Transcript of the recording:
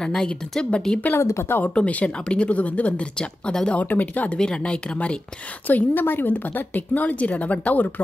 Run ஆகிட்டு இருந்துச்சு. But இப்போல்லாம் வந்து பார்த்தா ஆட்டோமேஷன் அப்படிங்கிறது வந்து வந்துருச்சு. அதாவது ஆட்டோமேட்டிக்காக அதுவே ரன் ஆகிக்கிற மாதிரி. ஸோ இந்த மாதிரி வந்து பார்த்தா டெக்னாலஜி ரெலவெண்ட்டாக ஒரு